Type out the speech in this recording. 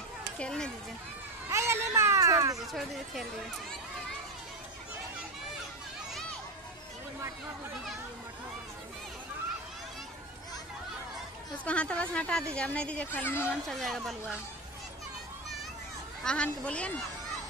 खेलने दीजिए, छोड़ दीजिए, छोड़ दीजिए, खेल लीजिए। उसको हाथ बस हटा दीजिए, अब नहीं दीजिए, खाली मुँह में चल जाएगा बलुआ। आहान के बोलिए ना।